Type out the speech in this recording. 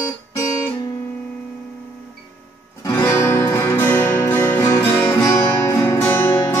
(no speech)